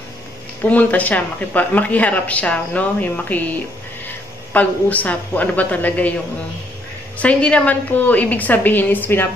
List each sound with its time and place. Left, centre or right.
0.7 s speech: centre
7.2 s speech: centre